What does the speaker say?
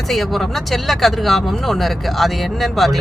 செய்ய போகிறோம்னா செல்ல கதிர்காமம்னு ஒன்று இருக்குது. அது என்னன்னு பார்த்தீங்கன்னா.